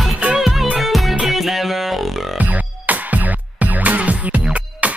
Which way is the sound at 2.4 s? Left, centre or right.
Right.